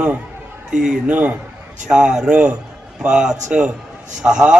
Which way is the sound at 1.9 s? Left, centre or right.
Centre.